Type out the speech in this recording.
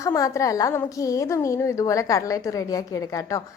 മാത്രമല്ല, നമുക്ക് ഏത് മീനും ഇതുപോലെ കട്ട്ലേറ്റ് റെഡിയാക്കി എടുക്കാം കേട്ടോ.